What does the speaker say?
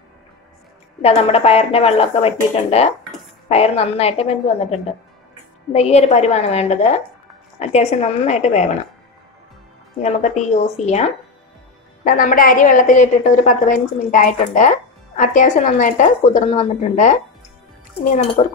ഇതാ നമ്മുടെ പയറിന്റെ വെള്ളമൊക്കെ വറ്റിയിട്ടുണ്ട്. പയർ നന്നായിട്ട് വെന്ത് വന്നിട്ടുണ്ട്. ഇതാ ഈ ഒരു പരുവാണ് വേണ്ടത്. അത്യാവശ്യം നന്നായിട്ട് വേവണം. നമുക്ക് തീ ഓഫ് ചെയ്യാം. ഇതാ നമ്മുടെ അരി വെള്ളത്തിലിട്ടിട്ട് ഒരു 10-15 മിനിറ്റ് ആയിട്ടുണ്ട്. അത്യാവശ്യം നന്നായിട്ട് കുതിർന്ന് വന്നിട്ടുണ്ട്. ഇനി നമുക്കൊരു